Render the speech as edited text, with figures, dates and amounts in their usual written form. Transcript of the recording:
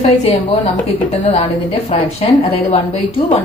ചെയ്യുമ്പോൾ നമുക്ക് കിട്ടുന്നതാണ് ഇതിന്റെ ഫ്രാക്ഷൻ. അതായത് 1/2, 1.